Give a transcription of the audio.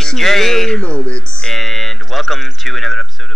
Jay, moments. And welcome to another episode of